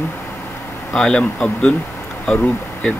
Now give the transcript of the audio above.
Alam Abdul, Arub.